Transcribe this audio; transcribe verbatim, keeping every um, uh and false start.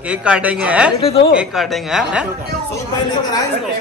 Cake काटेंगे हैं, cake काटेंगे हैं।